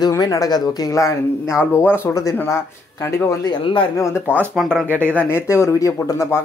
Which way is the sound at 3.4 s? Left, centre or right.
Left.